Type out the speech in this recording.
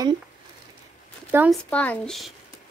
Itong sponge.